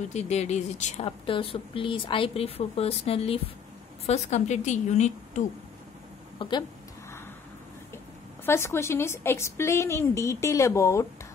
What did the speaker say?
The dead easy chapter, so please, I prefer personally first complete the unit 2. Okay, first question is explain in detail about.